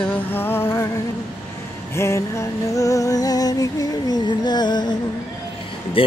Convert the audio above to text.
Heart, and I know that it is love.